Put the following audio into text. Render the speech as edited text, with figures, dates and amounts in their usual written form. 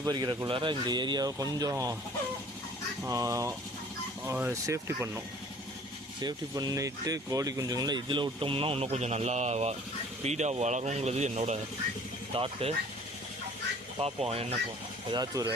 பறிக்கிறக்குள்ளார இந்த ஏரியாவை கொஞ்சம் சேஃப்டி பண்ணணும். சேஃப்டி பண்ணிவிட்டு கோழி குஞ்சுங்களை இதில் விட்டோம்னா இன்னும் கொஞ்சம் நல்லா ஸ்பீடாக வளருங்கிறது என்னோடய தாட்டு. பார்ப்போம் என்ன ஏதாச்சும் ஒரு.